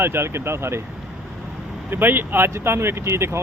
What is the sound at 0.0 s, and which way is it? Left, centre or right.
Speech, right.